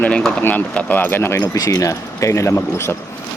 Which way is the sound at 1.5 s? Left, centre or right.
Left.